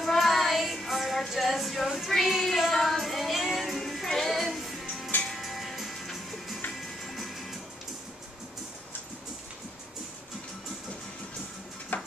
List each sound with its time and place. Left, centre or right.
0.0 s music: centre
1.9 s child singing: centre
4.5 s music: centre
11.9 s a sound: left